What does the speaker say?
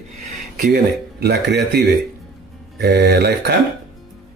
Aquí viene la Creative Live Cam.